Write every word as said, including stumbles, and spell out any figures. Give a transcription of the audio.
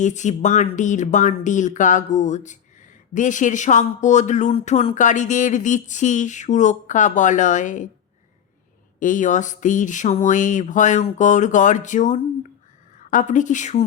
দিয়েছি bundle bundle কাগজ। দেশের সম্পদ লুণ্ঠনকারীদের দিচ্ছি সুরক্ষা বলয়। এই অস্থির সময়ে ভয়ঙ্কর গর্জন আপনি কি?